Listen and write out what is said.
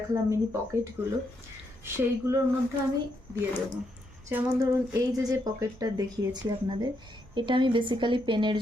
দেখালাম মিনি পকেটগুলো, সেইগুলোর মধ্যে আমি দিয়ে দেবো। যেমন ধরুন এই যে যে পকেটটা দেখিয়েছি আপনাদের, এটা আমি বেসিক্যালি পেনের।